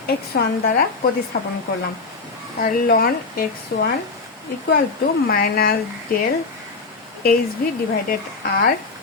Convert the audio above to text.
X one দ্বারা প্রতিস্থাপন করলাম। তাহলে ln x one equal to minus del HV divided R।